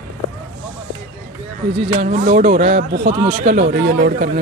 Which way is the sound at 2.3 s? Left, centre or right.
Right.